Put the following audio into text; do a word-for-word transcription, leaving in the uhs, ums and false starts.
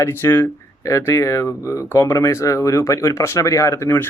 Compromise, ഒരു പരി- ഒരു പ്രശ്ന പരിഹാരത്തിന് വേണ്ടി.